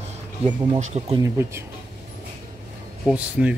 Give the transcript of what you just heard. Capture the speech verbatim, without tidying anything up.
Я бы, может, какой-нибудь постный.